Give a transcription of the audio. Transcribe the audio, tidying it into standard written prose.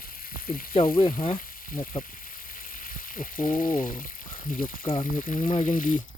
เป็นเจ้าเวหานะครับ โอ้โห ยกกามยกมายังดี